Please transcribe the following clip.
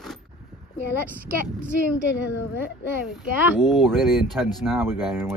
Yeah, let's get zoomed in a little bit. There we go. Oh, really intense now we're going.